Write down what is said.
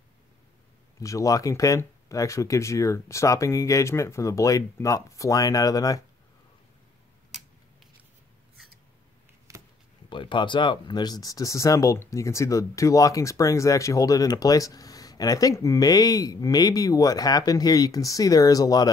There's your locking pin. That actually gives you your stopping engagement from the blade not flying out of the knife. The blade pops out, and there's it's disassembled. You can see the two locking springs that actually hold it into place. And I think maybe what happened here, you can see there is a lot